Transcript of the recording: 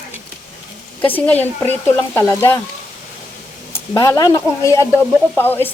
Kasi ngayon, prito lang talaga. Bahala na kung i-adobo ko pa o.